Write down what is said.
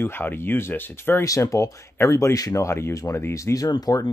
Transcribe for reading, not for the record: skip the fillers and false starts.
How to use this. It's very simple. Everybody should know how to use one of these. These are important.